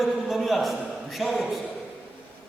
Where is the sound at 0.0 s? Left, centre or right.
Centre.